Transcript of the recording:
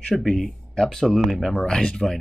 Should be absolutely memorized by